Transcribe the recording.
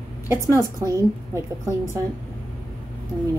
It smells clean, like a clean scent. I mean,